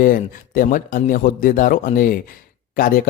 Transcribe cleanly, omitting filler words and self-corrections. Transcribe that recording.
તેમજ અન્ય હોદ્દેદારો અને કાર્યકર્તાઓ.